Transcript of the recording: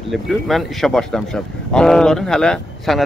Mən işə başlamışam. Amma onların hələ sənəd.